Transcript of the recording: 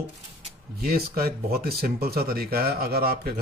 ये इसका एक बहुत ही सिंपल सा तरीका है। अगर आपके घर